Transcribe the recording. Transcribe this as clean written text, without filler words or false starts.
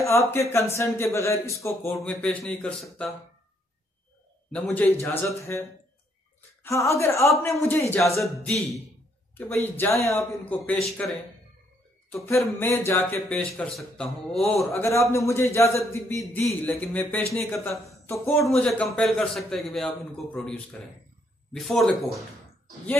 आपके कंसेंट के बगैर इसको कोर्ट में पेश नहीं कर सकता, न मुझे इजाजत है। हाँ, अगर आपने मुझे इजाजत दी कि भाई जाएं आप इनको पेश करें, तो फिर मैं जाके पेश कर सकता हूं। और अगर आपने मुझे इजाजत भी दी लेकिन मैं पेश नहीं करता, तो कोर्ट मुझे कंपेल कर सकता है कि भाई आप इनको प्रोड्यूस करें before the court. ये।